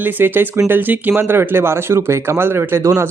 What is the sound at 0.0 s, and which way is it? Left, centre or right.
A man's voice, right.